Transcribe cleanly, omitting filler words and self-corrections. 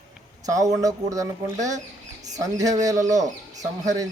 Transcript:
చావు ఉండకూడదు అనుకుంటే సంధ్య వేళలో.